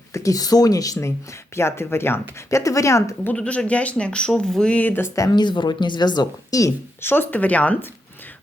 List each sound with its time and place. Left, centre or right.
0.1 s speech: left
1.5 s speech: left
2.6 s speech: left
3.3 s speech: centre
5.3 s speech: left
7.0 s speech: left